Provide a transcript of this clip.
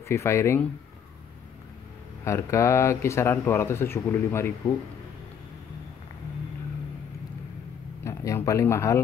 V-fairing harga kisaran 275.000. Nah, yang paling mahal.